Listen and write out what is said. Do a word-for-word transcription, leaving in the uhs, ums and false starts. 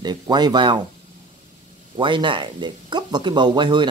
Để quay vào, quay lại để cấp vào cái bầu bay hơi này.